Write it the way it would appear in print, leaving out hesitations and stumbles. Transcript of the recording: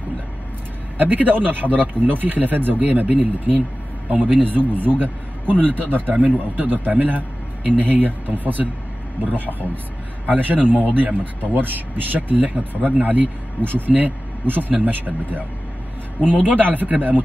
كلها. قبل كده قلنا لحضراتكم لو في خلافات زوجيه ما بين الاثنين أو ما بين الزوج والزوجة، كل اللي تقدر تعمله أو تقدر تعملها ان هي تنفصل بالراحة خالص، علشان المواضيع ما تتطورش بالشكل اللي إحنا اتفرجنا عليه وشفناه وشفنا المشهد بتاعه. والموضوع ده على فكرة بقى.